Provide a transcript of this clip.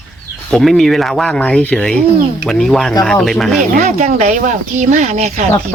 ผมไม่มีเวลาว่างมาเฉยๆวันนี้ว่างมาก็เลยมาหา เลข แม่ มาจังไดเว้าที่มาแน่ค่ะที่